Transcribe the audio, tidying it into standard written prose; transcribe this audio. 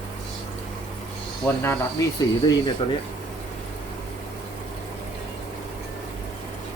วันน่ารักนี่สีดีเนี่ยตัวนี้